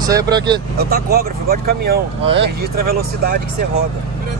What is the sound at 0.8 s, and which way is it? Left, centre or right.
Speech, right.